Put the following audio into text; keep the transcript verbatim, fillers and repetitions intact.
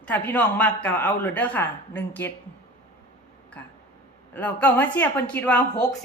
ถ้าพี่น้องมักก็เอาเลยเด้อค่ะหนึ่งเจ็ด ค่ะ เราก็มาเชียร์เพิ่นคิดว่าหก